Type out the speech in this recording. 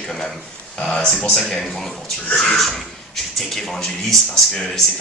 Quand même. C'est pour ça qu'il y a une grande opportunité. Je suis tech évangéliste parce que c'est